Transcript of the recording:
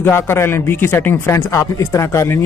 लगाकर LNB की setting friends आपने इस तरह कर लेनी।